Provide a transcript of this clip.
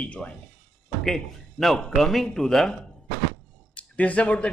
Joint. Okay, now coming to the, this is about the